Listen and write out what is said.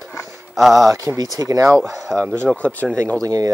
Can be taken out. There's no clips or anything holding any of